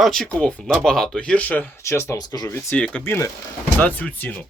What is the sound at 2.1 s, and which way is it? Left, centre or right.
Speech, left.